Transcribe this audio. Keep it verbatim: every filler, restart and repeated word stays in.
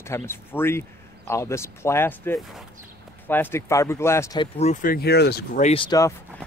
Time it's free. Uh, this plastic, plastic fiberglass type roofing here, this gray stuff.